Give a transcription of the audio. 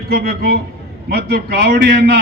ಇಟ್ಕೋಬೇಕು ಮತ್ತು ಕಾವಡಿಯನ್ನ.